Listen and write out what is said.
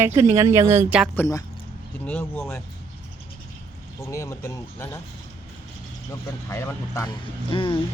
ขึ้นอย่างนั้นยังเงิงจักเพิ่นวะ กินเนื้อวัวไง พวกนี้มันเป็นนั่นนะ เริ่มเป็นไขแล้วมันอุดตัน อืม